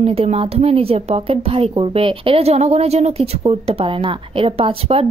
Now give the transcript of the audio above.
দুর্নীতির মাধ্যমে নিজের পকেট ভারী করবে। এরা জনগণের জন্য কিছু করতে পারে না। এরা পাঁচবার।